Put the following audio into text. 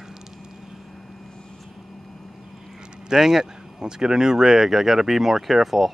Dang it. Let's get a new rig. I gotta be more careful.